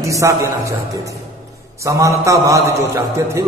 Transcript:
दिशा देना चाहते थे, समानतावाद जो चाहते थे।